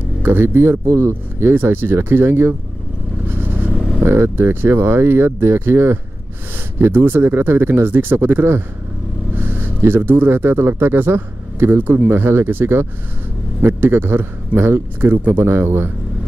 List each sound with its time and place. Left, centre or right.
0.2 s speech: right
3.3 s vehicle: right
4.0 s speech: right